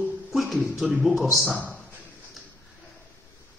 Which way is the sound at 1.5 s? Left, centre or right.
Centre.